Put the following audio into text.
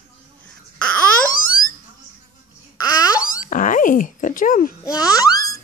I. Good job. Yeah.